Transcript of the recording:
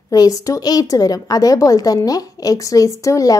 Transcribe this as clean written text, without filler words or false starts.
Raise to 8 വരും. അതേപോലെ തന്നെ x raise to